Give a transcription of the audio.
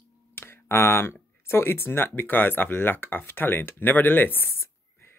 So it's not because of lack of talent. Nevertheless,